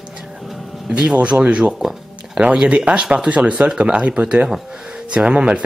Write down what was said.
Vivre au jour le jour, quoi. Alors il y a des haches partout sur le sol, comme Harry Potter. C'est vraiment mal fait.